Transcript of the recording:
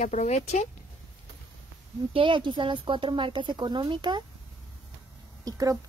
Aprovechen. Ok, aquí son las cuatro marcas económicas. Y crop.